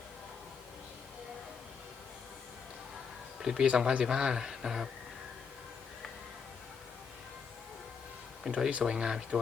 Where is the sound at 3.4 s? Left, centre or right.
Centre.